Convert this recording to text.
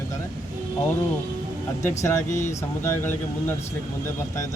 ಇದ್ದಾರೆ. ಅವರು ಅಧ್ಯಕ್ಷರಾಗಿ ಸಮುದಾಯಗಳಿಗೆ ಮುನ್ನಡೆಸಲಿಕ್ಕೆ ಮುಂದೆ ಬರ್ತಾ ಇದ್ದಾರೆ.